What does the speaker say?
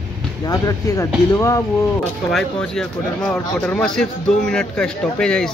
याद रखिएगा दिलवा वो आपका भाई पहुंच गया कोडरमा, और कोडरमा सिर्फ 2 मिनट का स्टॉपेज है।